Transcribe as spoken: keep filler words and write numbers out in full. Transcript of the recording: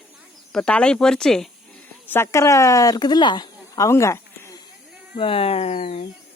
இப்போ தலையை பொறிச்சு சர்க்கரை இருக்குதுல்ல, அவங்க.